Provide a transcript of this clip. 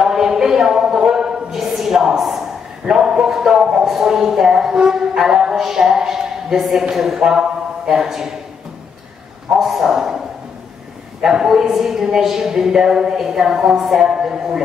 Dans les méandres du silence, l'emportant en solitaire à la recherche de cette voix perdue. En somme, la poésie de Najib Bendaoud est un concert de couleurs.